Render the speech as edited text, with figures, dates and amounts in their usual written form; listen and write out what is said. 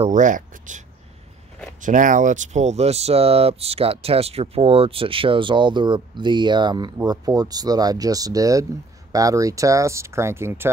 Correct. So now let's pull this up. It's got test reports. It shows all the reports that I just did. Battery test, cranking test.